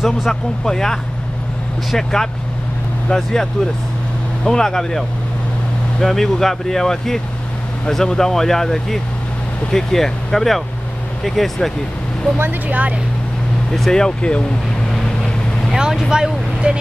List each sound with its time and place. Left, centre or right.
0.0 s speech: centre
0.7 s speech: centre
4.5 s speech: centre
12.4 s speech: right
13.7 s speech: centre
15.7 s speech: centre